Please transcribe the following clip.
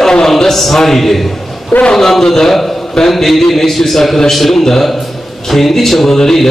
Alanda sahili. O anlamda da ben belediye meclis üyesi arkadaşlarım da kendi çabalarıyla.